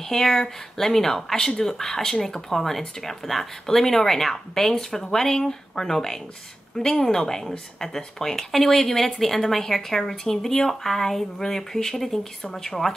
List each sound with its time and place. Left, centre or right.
0.1 s speech: centre